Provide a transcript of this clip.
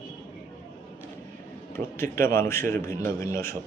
প্রত্যেকটা মানুষের ভিন্ন ভিন্ন স্বপ্ন।